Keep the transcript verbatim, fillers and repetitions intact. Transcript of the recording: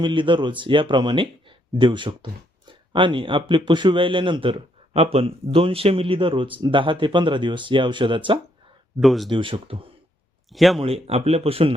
Milli दररोज याप्रमाणे देऊ शकतो. आणि आपले पशु व्यायल्यानंतर आपण दोनशे मिली दररोज दहा ते पंधरा दिवस या औषधाचा डोस देऊ शकतो. यामुळे आपल्या पशूंना.